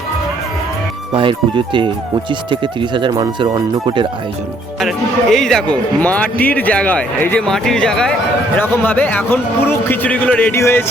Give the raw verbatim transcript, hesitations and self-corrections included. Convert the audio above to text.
মায়ের পুজোতে পঁচিশ থেকে তিরিশ হাজার মানুষের অন্নকূটের আয়োজন। আর এই দেখো মাটির জায়গায়, এই যে মাটির জায়গায় এরকমভাবে এখন পুরো খিচুড়িগুলো রেডি হয়েছে।